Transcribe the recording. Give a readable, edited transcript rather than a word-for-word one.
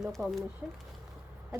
Combination.